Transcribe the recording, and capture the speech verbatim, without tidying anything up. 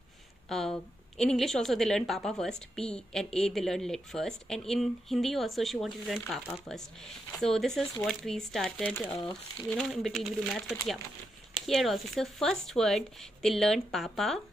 Uh, in English also they learn Papa first, P and A they learn lit first, and in Hindi also she wanted to learn Papa first. So this is what we started, uh, you know, in between we do maths, but yeah, here also. So first word they learned Papa.